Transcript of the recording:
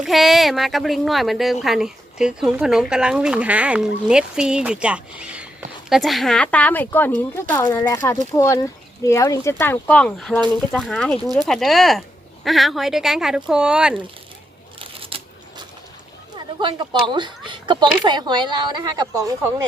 เค มากับลิงหน่อยเหมือนเดิมค่ะนี่ถือถุงขนมกำลังวิ่งหาอันเน็ตฟรีอยู่จ้ะ ก็จะหาตามไอ้ก้อนหินคือเก่านั่นแหละค่ะทุกคน เดี๋ยวลิงจะตั้งกล้อง เราลิงก็จะหาให้ดูด้วยค่ะเด้อมาหาหอยด้วยกันค่ะทุกคน ค่ะทุกคนกระป๋อง กระป๋องใส่หอยเรานะคะ กระป๋องของเน